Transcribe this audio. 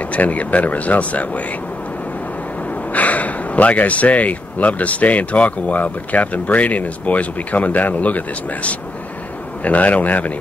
I tend to get better results that way. Like I say, love to stay and talk a while, but Captain Brady and his boys will be coming down to look at this mess. And I don't have any